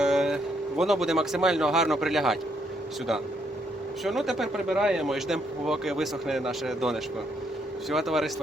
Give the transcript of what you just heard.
Воно буде максимально гарно прилягати сюди. Що, ну тепер прибираємо і ждемо, поки висохне наше донышко. Всього, товариство.